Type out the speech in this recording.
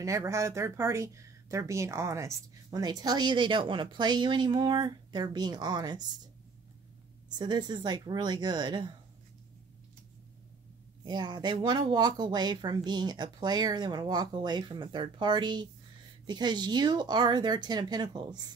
Never had a third party, they're being honest. When they tell you they don't want to play you anymore, they're being honest. So this is like really good. Yeah, they want to walk away from being a player. They want to walk away from a third party because you are their Ten of Pentacles.